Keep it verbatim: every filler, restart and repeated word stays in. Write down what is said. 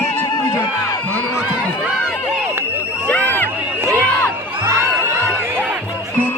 Çıkmayacak. Talimatım bu.